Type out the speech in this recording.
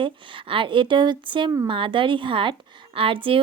আর এটা হচ্ছে মাদারিহাট। আর যে।